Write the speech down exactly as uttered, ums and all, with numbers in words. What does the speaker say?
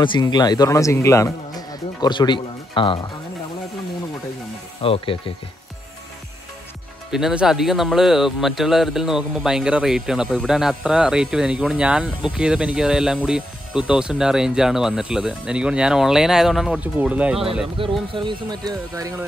സിംഗിളാണ്, ഇതൊരെണ്ണം സിംഗിളാണ് കുറച്ചുകൂടി. ആ അങ്ങനെ ഡബിളായിട്ടുള്ള മൂന്ന് കോട്ടേജ് നമുക്ക്. Okay okay okay. പിന്നെന്ന് വെച്ചാൽ അധികം നമ്മൾ മറ്റുള്ള തരത്തിൽ നോക്കുമ്പോൾ ഭയങ്കര റേറ്റ് ആണ്. അപ്പോൾ ഇവിടെ ആണെങ്കിൽ അത്ര റേറ്റ് എനിക്ക് തോന്നുന്നു ഞാൻ ബുക്ക് ചെയ്തപ്പോൾ എനിക്ക് എല്ലാം കൂടി ടു തൗസൻഡ് ആ റേഞ്ചാണ് വന്നിട്ടുള്ളത്. എനിക്ക് തോന്നുന്നു ഞാൻ ഓൺലൈൻ ആയതുകൊണ്ടാണ് കുറച്ച് കൂടുതലായിരുന്നു അല്ലേ? നമുക്ക് റൂം സർവീസും മറ്റ് കാര്യങ്ങളും.